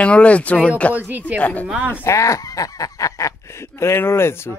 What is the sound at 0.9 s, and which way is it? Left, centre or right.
Speech, right.